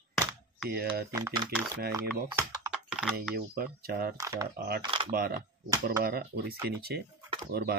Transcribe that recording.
ये तीन तीन के इसमें आएंगे बॉक्स। कितने ये ऊपर 4 4 8 12, ऊपर 12 और इसके नीचे और 12।